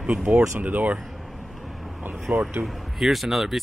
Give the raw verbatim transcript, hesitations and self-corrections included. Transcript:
Good boards on the door, on the floor too. Here's another